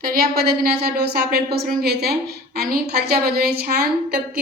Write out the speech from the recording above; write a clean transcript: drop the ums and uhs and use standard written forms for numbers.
तर या पद्धतीने असा डोसा आपल्याला पसरून घ्यायचा आहे आणि खालच्या बाजूने छान तपकिरी.